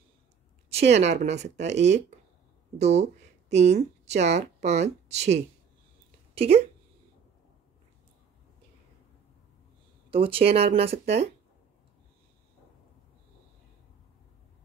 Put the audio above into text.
6 अनार बना सकता है। 1 2 3 4 5 6, ठीक है। तो वो 6 अनार बना सकता है।